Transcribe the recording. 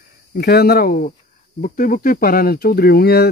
Hing khe nrao buktui buktui para ni choudri ong ye.